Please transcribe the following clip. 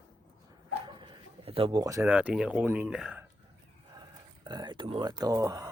Ito, bukas na natin yung kunin. Ito mga to.